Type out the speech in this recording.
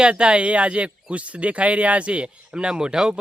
હતા એ આજે ખુશ દેખાઈ રહ્યા છે. એમના મોઢા ઉપર.